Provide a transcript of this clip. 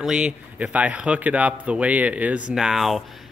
If I hook it up the way it is now,